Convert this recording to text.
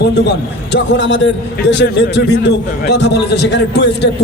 বন্ধুগণ, যখন আমাদের দেশের নেতৃবৃন্দ কথা বলে যে সেখানে টু স্টেট।